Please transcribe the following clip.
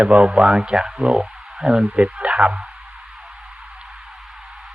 เบาบางจากโลกให้มันเป็นธรรม